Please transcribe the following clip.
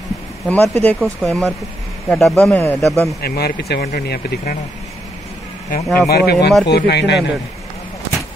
MRP देखो उसको, MRP या डब्बा में है, डब्बा में। MRP 720 यहाँ पे दिख रहा है ना। MRP 1499।